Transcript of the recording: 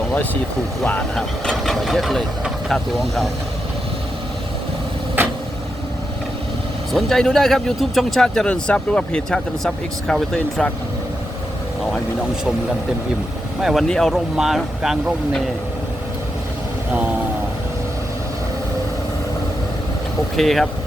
204 ถูกกว่านะครับถูกกว่าเยอะเลยค่าตัวของเขา สนใจดูได้ครับ YouTube ช่องชาติเจริญทรัพย์หรือว่าเพจชาติเจริญทรัพย์ Excavator and Truck เอาให้พี่น้องชมกันเต็มอิ่มไม่วันนี้เอาร่มมากลางร่มเนี่ย โอเคครับ